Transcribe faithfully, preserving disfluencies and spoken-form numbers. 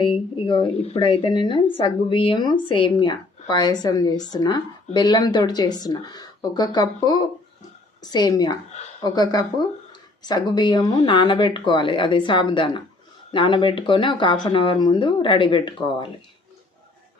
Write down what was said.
ఇగో ఇప్పుడైతే నేను సగ్గు బియ్యము సేమియా పాయసం చేస్తున్నా, బెల్లంతో చేస్తున్నా. ఒక కప్పు సేమియా, ఒక కప్పు సగ్గు బియ్యము నానబెట్టుకోవాలి. అది సాబుదానా నానబెట్టుకొని ఒక half an hour ముందు రెడీ పెట్టుకోవాలి.